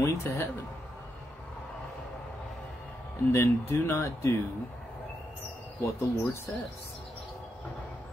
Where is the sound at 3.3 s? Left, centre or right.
Left.